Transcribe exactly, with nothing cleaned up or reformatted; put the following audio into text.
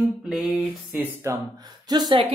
Plate system. जो second.